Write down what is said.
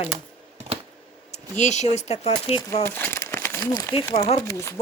Є ще ось така тиква, ну, тиква гарбуз.